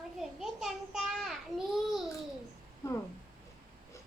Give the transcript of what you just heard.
มาถึงด้วยกันจ้า นี่ อืม